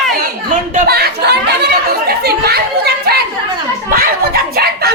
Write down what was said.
ঘন্টা 5 ঘন্টা ধরে বুঝতেছি, বাল বুঝাচ্ছেন, বাল বুঝাচ্ছেন।